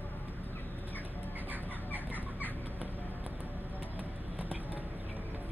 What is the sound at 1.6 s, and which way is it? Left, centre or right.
Chicken, left.